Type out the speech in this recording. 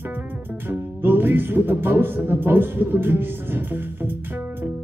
The least with the most and the most with the least.